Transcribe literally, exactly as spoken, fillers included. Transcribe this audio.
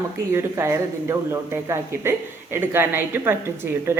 നമുക്ക് ഈ ഒരു കയർ ഇതിന്റെ ഉള്ളോട്ടേക്കാക്കിയിട്ട് എടുക്കാനായിട്ട് പറ്റും ചെയ്യട്ടോ.